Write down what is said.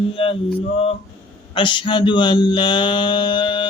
ইল্লাল্লাহ, আশহাদু আল্লা।